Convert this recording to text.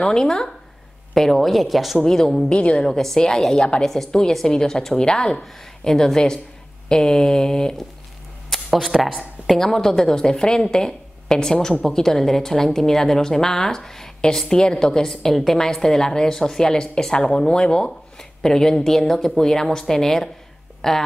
Anónima, pero oye, que has subido un vídeo de lo que sea y ahí apareces tú y ese vídeo se ha hecho viral. Entonces, ostras, tengamos dos dedos de frente, pensemos un poquito en el derecho a la intimidad de los demás. Es cierto que el tema este de las redes sociales es algo nuevo, pero yo entiendo que pudiéramos tener